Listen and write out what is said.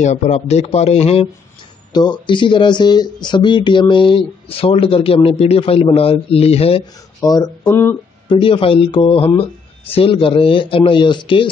यहाँ पर आप देख पा रहे हैं। तो इसी तरह से सभी TMA sold करके हमने PDF file बना ली है और उन PDF file को हम सेल कर रहे हैं NIOS के।